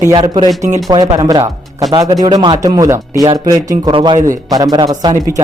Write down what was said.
TRP റേറ്റിംഗിൽ പോയ പരമ്പര കഥാഗതിയുടെ മാറ്റം മൂലം TRP rating കുറവായത് പരമ്പര അവസാനിപ്പിക്കാൻ.